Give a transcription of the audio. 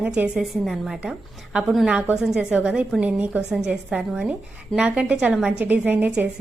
చేసేసింది అనమాట. అప్పుడు నువ్వు నా కోసం చేసావు కదా, ఇప్పుడు నేను నీ కోసం చేస్తాను అని నాకంటే చాలా మంచి డిజైనే చేసింది.